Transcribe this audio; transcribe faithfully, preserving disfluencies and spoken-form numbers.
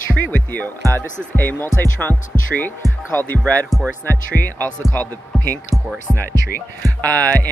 Tree with you. Uh, this is a multi-trunked tree called the red horsenut tree, also called the pink horsenut tree. Uh,